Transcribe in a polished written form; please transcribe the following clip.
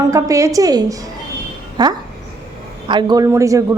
লঙ্কা পেয়েছিস? হ্যাঁ, আর গোলমরিচের গুঁড়ো।